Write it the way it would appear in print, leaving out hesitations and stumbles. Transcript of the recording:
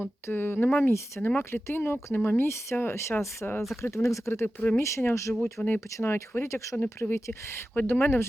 От, нема місця, нема клітинок, нема місця. Зараз в них закритих приміщеннях живуть, вони починають хворіти, якщо не привиті. Хоч до мене вже.